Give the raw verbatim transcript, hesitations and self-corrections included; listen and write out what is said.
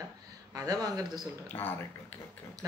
அதை வாங்குறது சொல்கிறேன். ஆ, right, okay okay okay.